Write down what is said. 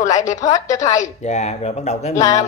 Lại đẹp hết cho thầy. Dạ, rồi bắt đầu cái là.